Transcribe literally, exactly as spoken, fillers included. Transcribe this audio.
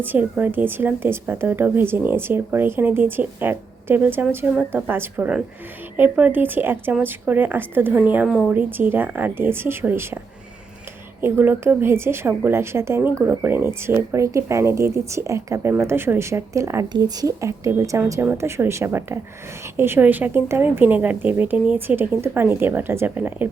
এরপরে দিয়েছিলাম তেজপাতা, ওটাও ভেজে নিয়েছি। এরপরে এখানে দিয়েছি এক টেবিল চামচের মতো পাঁচফোড়ন। এরপরে দিয়েছি এক চামচ করে আস্ত ধনিয়া, মৌরি, জিরা আর দিয়েছি সরিষা। এগুলোকেও ভেজে সবগুলো একসাথে আমি গুঁড়ো করে নিচ্ছি। এরপর একটি প্যানে দিয়ে দিচ্ছি এক কাপের মতো সরিষার তেল আর দিয়েছি এক টেবিল চামচের মতো সরিষা বাটা। এই সরিষা কিন্তু আমি ভিনেগার দিয়ে বেটে নিয়েছি, এটা কিন্তু পানি দিয়ে বাটা যাবে না।